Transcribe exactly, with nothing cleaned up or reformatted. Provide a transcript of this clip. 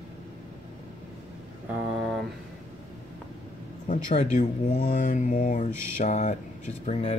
Um, I'm gonna try to do one more shot, just bring that